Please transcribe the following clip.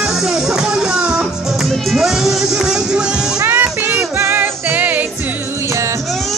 Birthday. Come on, y'all. Where is Happy birthday to ya.